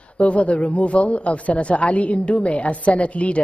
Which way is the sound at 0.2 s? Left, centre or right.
Left.